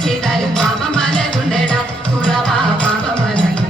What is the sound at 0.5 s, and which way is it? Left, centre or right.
Music, centre.